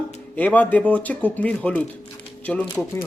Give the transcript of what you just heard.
এবার দেবো হচ্ছে কুকমির হলুদ। চলুন কুকমির।